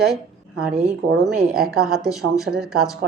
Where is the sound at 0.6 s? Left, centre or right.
Centre.